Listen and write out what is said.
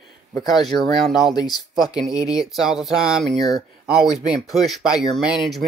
Because you're around all these fucking idiots all the time and you're always being pushed by your management.